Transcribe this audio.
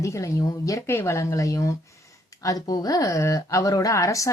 நதிகளையும் இயற்கை வளங்களையும் அது போக அவரோட.